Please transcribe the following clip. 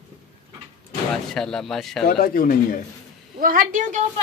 माशाल्लाह माशाल्लाह। काटा क्यों नहीं है? वो हड्डियों के ऊपर।